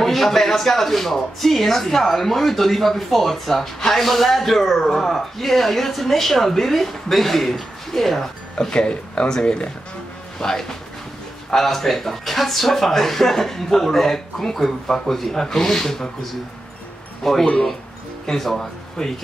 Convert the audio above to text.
Vabbè, una scala sì o no? Sì, è una scala, il movimento devi fare per forza. I'm a ladder. Ah, yeah, you're international, baby. Baby. Yeah. Ok, non si vede. Vai. Allora, aspetta. Cazzo fai? Un pollo. Comunque fa così. Ah, comunque fa così. Poi, pollo. Che ne so. Poi.